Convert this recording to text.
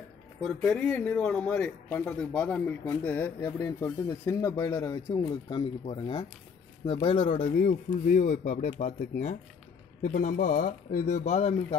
ஒரு பெரிய நிறுவனம் மாதிரி பண்ணுறதுக்கு பாதாம் மில்க் வந்து எப்படின்னு சொல்லிட்டு இந்த சின்ன பைலரை வச்சு உங்களுக்கு காமிக்க போகிறேங்க. இந்த பைலரோட view, full view இப்போ அப்படியே பார்த்துக்குங்க. இப்போ நம்ம இது பாதாம் மில்க்.